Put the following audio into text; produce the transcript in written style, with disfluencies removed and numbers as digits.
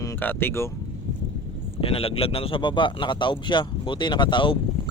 Katig oh. Yan, nalaglag na to sa baba. Nakataob siya. Buti nakataob.